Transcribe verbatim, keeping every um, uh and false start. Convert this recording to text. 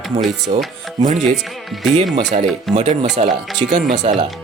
मराठमोळी चव म्हणजेच D M मसाले, मटन मसाला, चिकन मसाला.